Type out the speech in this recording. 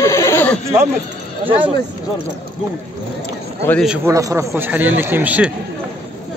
محمد زور زور زور زور. وغادي نشوفوا الآخر اخوت حاليا اللي كيمشي.